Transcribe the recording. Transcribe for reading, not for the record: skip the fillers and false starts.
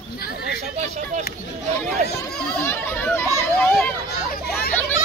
शाबाश शाबाश।